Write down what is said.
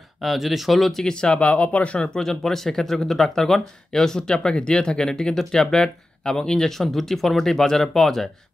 যদি শল্য চিকিৎসা বা অপারেশনের প্রয়োজন পড়ে সেক্ষেত্রে কিন্তু ডাক্তারগণ এই ওষুধটি আপনাকে দিয়ে থাকেন। এটি কিন্তু ট্যাবলেট এবং ইনজেকশন দুটি ফরম্যাটেই বাজারে পাওয়া যায়।